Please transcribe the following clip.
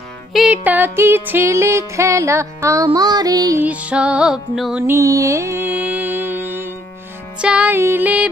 এটা কি ছেলে খেলা আমার এই স্বপ্ন নিয়ে? চাইলে।